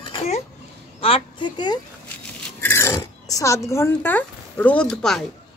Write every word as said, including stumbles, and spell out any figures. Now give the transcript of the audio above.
আট থেকে সাত ঘন্টা রোদ পায়।